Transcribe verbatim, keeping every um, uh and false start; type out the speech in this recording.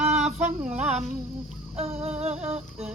ฟังลำเออ